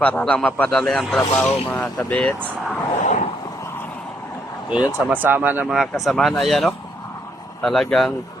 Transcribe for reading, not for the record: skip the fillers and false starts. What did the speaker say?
Para lang mapadali ang trabaho, mga kabits. So yun, sama-sama ng mga kasamahan. Ayan o. Talagang